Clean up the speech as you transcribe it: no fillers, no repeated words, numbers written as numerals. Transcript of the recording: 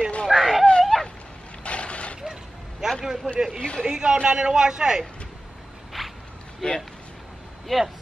Y'all give me put that. He going down in the wash, eh? Yeah. Yes.